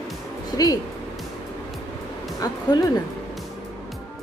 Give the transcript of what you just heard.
श्री, आँख खोलो ना।